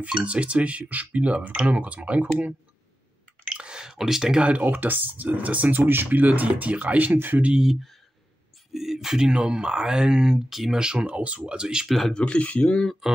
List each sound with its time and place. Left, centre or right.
0.1 s speech: right
3.5 s a sound: right
4.4 s speech: right
4.6 s speech: right
6.1 s speech: right
7.2 s speech: right
8.7 s speech: centre
10.5 s speech: centre
10.8 s speech: centre
11.1 s speech: right; by 11.9 s centre
12.1 s speech: left
12.4 s speech: left
13.0 s speech: centre